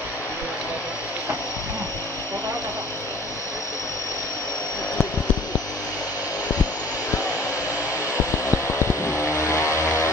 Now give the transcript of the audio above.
(no speech)